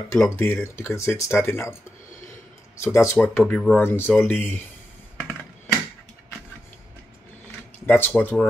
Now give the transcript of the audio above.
Plugged in, you can see it's starting up. So that's what probably runs all the, that's what